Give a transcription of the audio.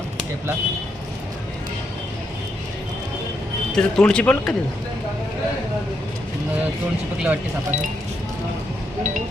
टेपला. त्याचं तोंड चिपकलं का त्याचं? तोंड चिपकलं वाटते सापाचं.